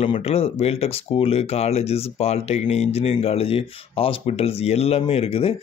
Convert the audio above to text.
கிலோமீட்டரில் Veltech school, colleges, polytechnic, engineering college, hospitals எல்லாமே இருக்குது.